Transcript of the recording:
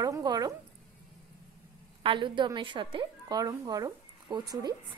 গরম গরম আলুর দমের সাথে গরম গরম কচুরি।